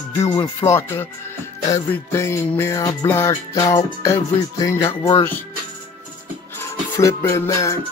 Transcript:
Doing Flocka. Everything, man, I blocked out. Everything got worse. Flipping that.